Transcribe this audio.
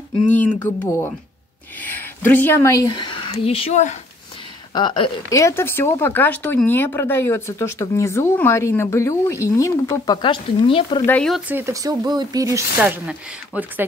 Нингбо. Друзья мои, еще это все пока что не продается. То, что внизу Марина Блю и Нингбо, пока что не продается. Это все было пересажено. Вот, кстати.